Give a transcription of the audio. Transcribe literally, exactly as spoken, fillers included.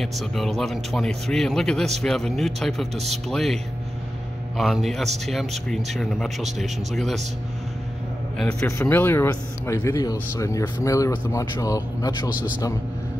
It's about eleven twenty-three, and look at this, we have a new type of display on the S T M screens here in the metro stations. Look at this. And if you're familiar with my videos and you're familiar with the Montreal metro system,